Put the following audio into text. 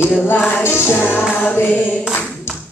Feel like shouting.